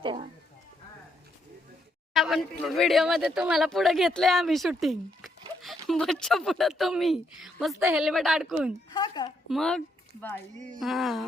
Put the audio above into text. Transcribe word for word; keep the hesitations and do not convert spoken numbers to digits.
आपण व्हिडिओ मध्ये तुम्हाला पुढे घेतलंय आम्ही शूटिंग. बच्चा पुढं तुम्ही मस्त हेल्मेट अडकून. मग हा.